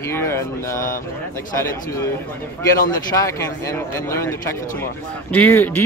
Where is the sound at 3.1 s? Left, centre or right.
Centre.